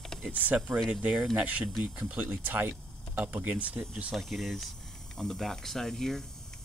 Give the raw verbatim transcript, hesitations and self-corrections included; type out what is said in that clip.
It's separated there, and that should be completely tight up against it, just like it is on the back side here.